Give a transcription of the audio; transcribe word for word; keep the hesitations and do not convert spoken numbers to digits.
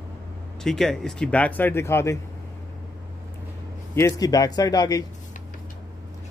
ठीक है, इसकी बैक साइड दिखा दें, ये इसकी बैक साइड आ गई।